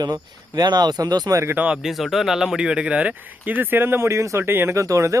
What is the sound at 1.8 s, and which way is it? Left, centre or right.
Speech, centre.